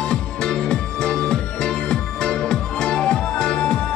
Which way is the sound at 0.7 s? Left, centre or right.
Centre.